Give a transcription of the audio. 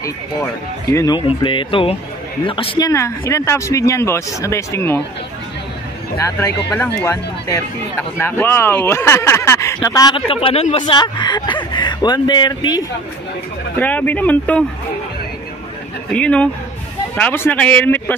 84. Yun oh, kumpleto. Lakas niya na. Ilan top speed niyan, boss? Na testing mo? Na-try ko pa lang 130. Takot na ako. Wow! Natakot ka pa nun, boss ah. 130. Grabe naman to. Yun oh. Tapos naka-helmet pa.